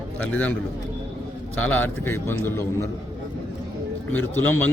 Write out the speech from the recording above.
తల్లిదండ్రులు చాలా ఆర్థిక ఇబ్బందుల్లో ఉన్నారు. మీరు తులం.